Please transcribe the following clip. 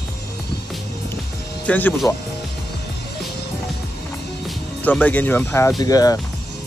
天气不错，准备给你们拍这个。